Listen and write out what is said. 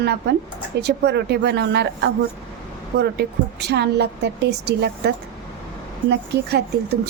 आपण याचे परोठे बनवणार आहोत. परोठे खूप छान लागतात, टेस्टी लागतात, नक्की खातील तुमच्या.